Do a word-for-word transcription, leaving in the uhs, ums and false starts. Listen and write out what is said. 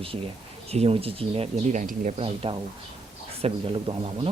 ရှိတယ်။ရေယုံကြည်ကြည်နဲ့ယနေ့တိုင်ထိလည်းပရဟိတကိုဆက်ပြီးတော့လုပ်သွားမှာပေါ့နော်။